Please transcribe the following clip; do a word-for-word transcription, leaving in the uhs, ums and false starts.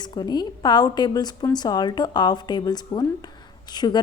వేసుకొని పావు table spoon salt, half table spoon sugar.